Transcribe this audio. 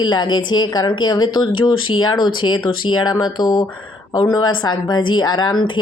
લાગે છે, કારણ કે હવે તો જો શિયાળો છે તો શિયાળામાં તો અવનવા શાકભાજી આરામથી.